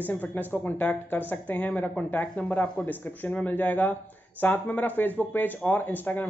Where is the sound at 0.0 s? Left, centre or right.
Left.